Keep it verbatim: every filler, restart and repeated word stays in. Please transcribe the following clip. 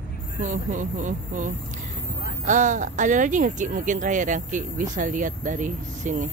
Hmm, hmm, hmm, hmm. Eh, ada lagi nggak, Ki, mungkin terakhir yang Ki bisa lihat dari sini?